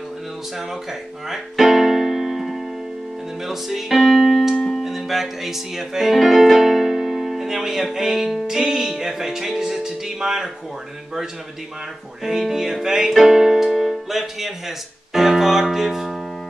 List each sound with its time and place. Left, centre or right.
1.3 s keyboard: centre
3.4 s speech: centre
4.6 s music: centre
4.8 s speech: centre
12.2 s speech: centre
13.3 s keyboard: centre
15.1 s music: centre